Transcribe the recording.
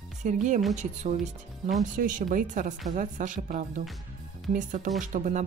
Сергея мучит совесть, но он все еще боится рассказать Саше правду. Вместо того, чтобы